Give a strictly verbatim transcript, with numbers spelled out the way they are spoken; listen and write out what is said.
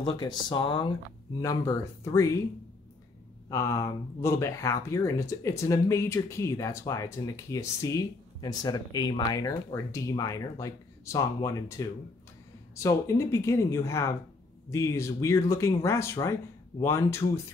Look at song number three, um, a little bit happier, and it's, it's in a major key. That's why it's in the key of C instead of A minor or D minor, like song one and two. So in the beginning, you have these weird looking rests, right? One, two, three.